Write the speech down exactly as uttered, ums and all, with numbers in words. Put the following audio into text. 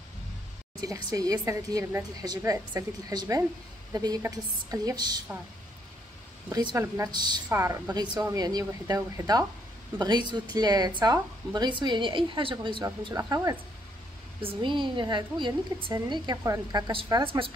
انت اللي أختي هي سألت لي البنات الحجبان، سألت الحجبان، دابا هي كتلصق ليا في الشفار. بغيتو البنات الشفار، بغيتوهم يعني وحده وحده، بغيتو ثلاثة، بغيتو يعني اي حاجة بغيتوها، فهمتوا الأخوات؟ زوين هادو، يعني كتهني كيبقاو عندك هكا شفارات ما.